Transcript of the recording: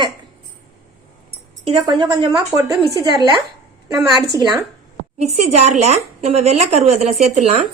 இதை கொஞ்சம் கொஞ்சமாக போட்டு மிக்சி ஜாரில் நம்ம அடிச்சுக்கலாம். மிக்சி ஜாரில் நம்ம வெள்ளைக்கருவு அதில் சேர்த்துடலாம்.